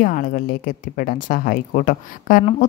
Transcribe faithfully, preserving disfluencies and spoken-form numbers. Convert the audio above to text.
ആളുകളിലേക്ക് എത്തിപ്പെടാൻ സഹായിക്കും കേട്ടോ. കാരണം.